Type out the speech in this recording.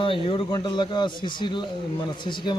7 గంటల దాకా మన సీసీ కెమెరా.